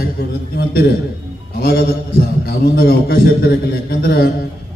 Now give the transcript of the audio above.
ಹಾಕೊಡ್ರಿ ಅಂತ ನೀವು ಅಂತೀರಿ. ಅವಾಗ ಅದು ಕಾನೂನ್ದಾಗ ಅವಕಾಶ ಇರ್ತಾರೆ. ಯಾಕಂದ್ರೆ.